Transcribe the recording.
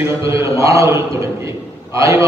பெறுகிற மாணவர்கள் தொடங்கி ஆய்வாளர்.